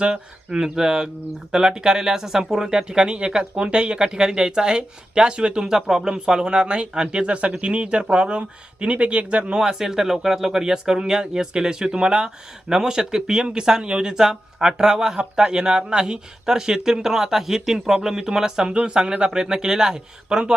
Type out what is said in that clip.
तलाठी कार्यालय असं संपूर्ण त्या ठिकाणी एका कोणत्याही एका ठिकाणी द्यायचा आहे. त्याशिवाय तुमचा प्रॉब्लेम सॉल्व्ह होणार नाही. आणि ते जर सगळे तिन्ही जर प्रॉब्लेम तिन्हीपैकी एक जर नो असेल तर लवकरात लवकर यस करून घ्या. यस केल्याशिवाय तुम्हाला नमो शेतकरी PM किसान योजनेचा 18वा हप्ता येणार नाही. तर शेतकरी मित्रांनो, आता हे तीन प्रॉब्लेम मी तुम्हाला समजून सांगण्याचा प्रयत्न केलेला आहे, परंतु.